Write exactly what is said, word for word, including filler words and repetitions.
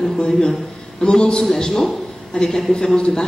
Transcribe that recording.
Alors qu'on a eu un, un moment de soulagement avec la conférence de Paris.